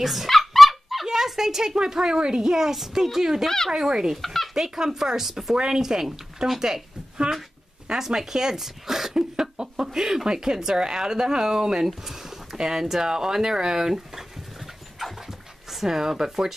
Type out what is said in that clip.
Yes, they take my priority. Yes, they do. Their priority. They come first before anything, don't they? Huh? That's my kids. No, my kids are out of the home and on their own. So, but fortunately,